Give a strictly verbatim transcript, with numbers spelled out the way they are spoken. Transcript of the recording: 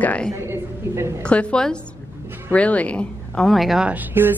Guy. Cliff was? Really? Oh my gosh. He was.